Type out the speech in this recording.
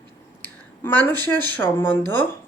মানুষের সম্বন্ধ।